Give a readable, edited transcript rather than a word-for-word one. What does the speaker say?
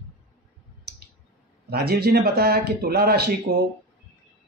राजीव जी ने बताया कि तुला राशि को।